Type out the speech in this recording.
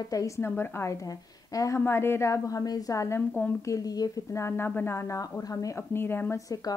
23 number आयत है। ए हमारे रब, हमें ज़ालिम कौम के लिए फ़ितना ना बनाना और हमें अपनी रहमत से।